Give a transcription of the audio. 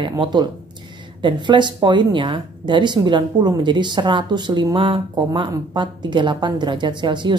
Motul. Dan flash pointnya dari 90 menjadi 105,438 derajat Celcius.